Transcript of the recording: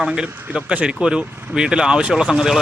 ആണെങ്കിലും ഇതൊക്കെ ശരിക്കും ഒരു വീട്ടിൽ ആവശ്യമുള്ള സംഗതികൾ.